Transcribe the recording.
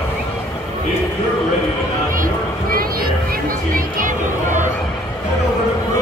If you're ready to knock your pro care routine out of the park, head over to Pro.